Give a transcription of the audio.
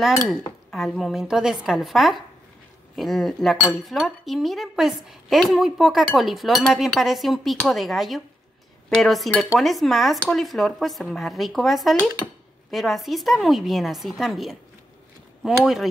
Al momento de escalfar la coliflor. Y miren, pues es muy poca coliflor, más bien parece un pico de gallo. Pero si le pones más coliflor, pues más rico va a salir. Pero así está muy bien, así también. Muy rico.